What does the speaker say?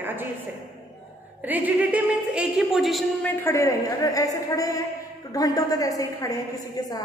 अजीब से। Rigidity means एक ही पोजीशन में खड़े रहेंगे, अगर ऐसे खड़े हैं तो घंटों तक ऐसे ही खड़े हैं किसी के साथ।